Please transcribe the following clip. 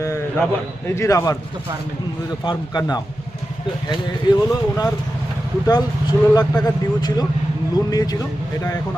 Rubber, AG rubber farm কার নাম। তো এই হলো ওনার টোটাল 16 লাখ টাকার ডিউ ছিল, লোন নিয়েছিল। এটা এখন।